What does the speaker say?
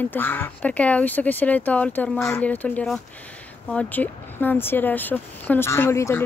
Perché ho visto che se le tolte ormai gliele toglierò oggi, anzi adesso, quando spengo il video.